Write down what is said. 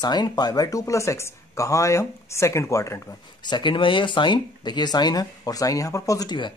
Sine pi by 2 plus x, कहाँ आए हम? सेकंड क्वाड्रेंट में। सेकंड में ये साइन, देखिए साइन है और साइन यहाँ पर पॉजिटिव है।